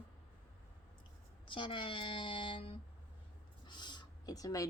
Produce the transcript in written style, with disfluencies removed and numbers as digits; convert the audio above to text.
Charan! It's my